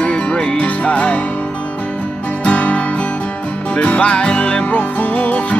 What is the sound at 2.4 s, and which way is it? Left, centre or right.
Music, left.